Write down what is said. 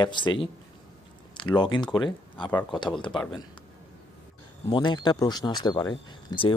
অ্যাপসেই log in করে আবার কথা বলতে পারবেন। মনে একটা প্রশ্ন আসতে পারে যে